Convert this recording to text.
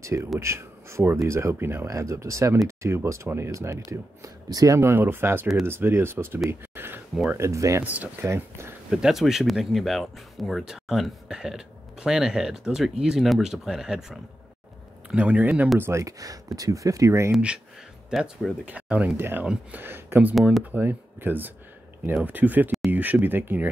which 4 of these, I hope you know, adds up to 72 plus 20 is 92. You see, I'm going a little faster here. This video is supposed to be more advanced, okay? But that's what we should be thinking about when we're a ton ahead. Plan ahead. Those are easy numbers to plan ahead from. Now, when you're in numbers like the 250 range, that's where the counting down comes more into play because, you know, 250, you should be thinking in your